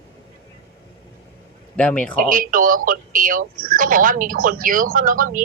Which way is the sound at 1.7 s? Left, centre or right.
Centre.